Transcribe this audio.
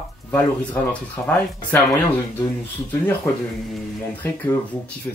Valorisera notre travail. C'est un moyen de nous soutenir, quoi, de nous montrer que vous kiffez.